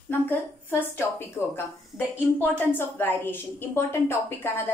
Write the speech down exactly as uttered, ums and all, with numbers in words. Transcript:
നമുക്ക് first topic നോക്കാം, the importance of variation. Important topic ആണ്.